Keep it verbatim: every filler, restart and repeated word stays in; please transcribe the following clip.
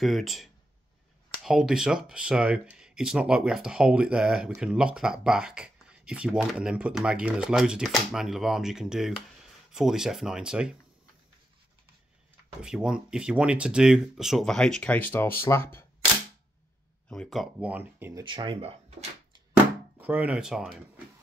Could hold this up, so it's not like we have to hold it there. We can lock that back if you want and then put the mag in. There's loads of different manual of arms you can do for this F ninety. If you want, if you wanted to do a sort of a H K style slap, and we've got one in the chamber. Chrono time.